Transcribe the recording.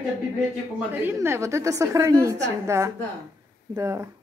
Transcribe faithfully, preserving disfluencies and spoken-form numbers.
Библиотеку Мадрида. Старинное, вот это сохраните, да. Да. Да.